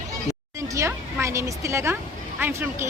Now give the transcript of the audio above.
Here, my name is Tilaga. I'm from K.